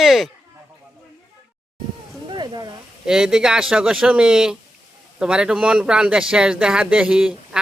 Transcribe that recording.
এইদিকে আসো গো সুমি, তোমার একটু মন প্রাণ দিয়ে শেষ দেখা দেহি।